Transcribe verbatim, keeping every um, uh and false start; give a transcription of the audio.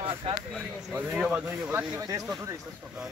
Vado io, vado io, vado io. Testo, tu devi stare sopra.